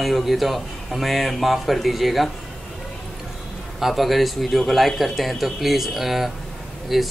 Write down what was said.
होगी तो हमें माफ़ कर दीजिएगा। आप अगर इस वीडियो को लाइक करते हैं तो प्लीज़ इस।